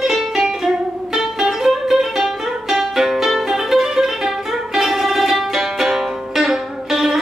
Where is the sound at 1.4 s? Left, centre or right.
Centre.